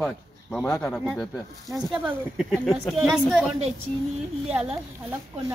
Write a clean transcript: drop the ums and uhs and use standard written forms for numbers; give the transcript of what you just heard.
Mama yako anakupepea. Nasikia baba, Nasikia ni mkonde chini ili alafu kona.